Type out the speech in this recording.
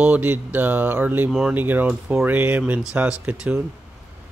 Loaded early morning around 4 a.m. in Saskatoon.